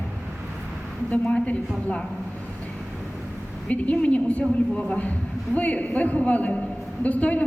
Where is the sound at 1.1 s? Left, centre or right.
Centre.